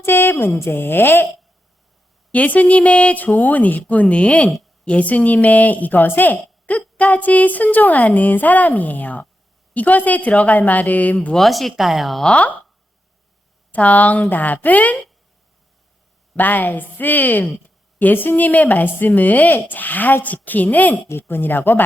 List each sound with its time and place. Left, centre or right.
0.0 s speech: left
2.3 s a woman's voice: left
11.3 s speech: centre
12.2 s speech: centre
13.7 s a woman's voice: left
16.4 s a woman's voice: left